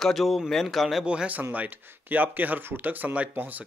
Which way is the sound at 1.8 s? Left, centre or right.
Right.